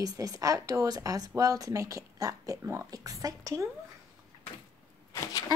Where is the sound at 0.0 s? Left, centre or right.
Right.